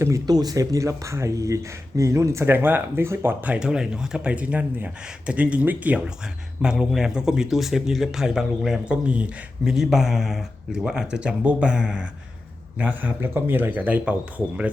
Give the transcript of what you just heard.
จะมีตู้เซฟนิรภัย มีนู่นแสดงว่าไม่ค่อยปลอดภัยเท่าไหร่เนาะถ้าไปที่นั่นเนี่ย แต่จริงๆไม่เกี่ยวหรอกค่ะบางโรงแรมก็มีตู้เซฟนิรภัย บางโรงแรมก็มีมินิบาร์หรือว่าอาจจะจัมโบ้บาร์ นะครับ แล้วก็มีอะไรกับไดร์เป่าผมอะไร